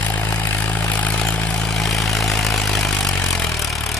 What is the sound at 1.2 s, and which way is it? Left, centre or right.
Vehicle, centre.